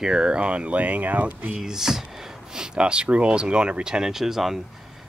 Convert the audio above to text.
Here on laying out these screw holes. I'm going every 10 inches on.